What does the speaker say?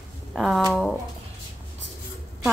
ଆଉ।